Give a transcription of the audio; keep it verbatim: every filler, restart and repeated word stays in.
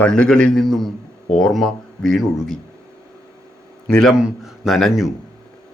കണ്ണുകളിൽ നിന്നും ഓർമ്മ വീണൊഴുകി. നിലം നനഞ്ഞു.